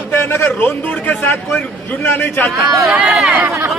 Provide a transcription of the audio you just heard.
हैं ना, रोंदूर के साथ कोई जुड़ना नहीं चाहता।